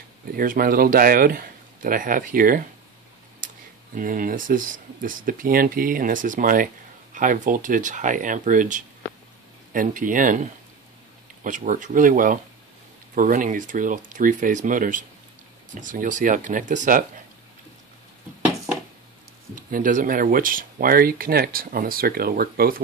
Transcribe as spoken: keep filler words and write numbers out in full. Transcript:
But here's my little diode that I have here. And then this is this is the P N P, and this is my high voltage, high amperage N P N, which works really well for running these three little three-phase motors. So you'll see I'll connect this up, and it doesn't matter which wire you connect on the circuit, it'll work both